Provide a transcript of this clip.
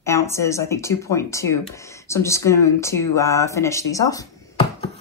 ounces, I think 2.2. So I'm just going to finish these off.